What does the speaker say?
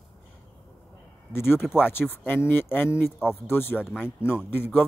Did you people achieve any of those your demand? No. Did the government